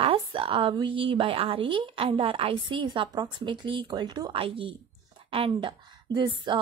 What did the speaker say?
As VE by RE, and our IC is approximately equal to IE. And this